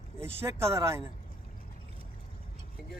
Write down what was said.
Eşek kadar aynı.